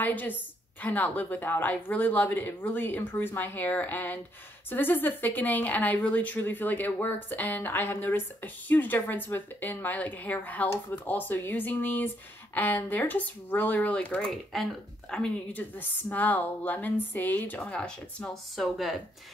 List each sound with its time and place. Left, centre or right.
0.0 s speech: left
14.3 s a woman's voice: centre